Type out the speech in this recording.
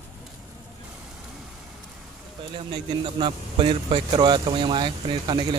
पहले हमने एक दिन अपना पनीर पैक करवाया था, वहीं हम आए पनीर खाने के लिए।